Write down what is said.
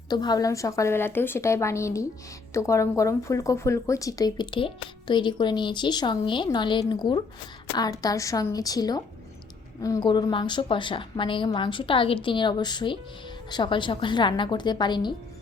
তো ভাবলাম সকালবেলাতেও সেটাই বানিয়ে দিই। তো গরম গরম ফুলকো ফুলকো চিতই পিঠে তৈরি করে নিয়েছি, সঙ্গে নলেন গুড় আর তার সঙ্গে ছিল গরুর মাংস কষা। মানে মাংসটা আগের দিনের অবশ্যই, সকাল সকাল রান্না করতে পারিনি।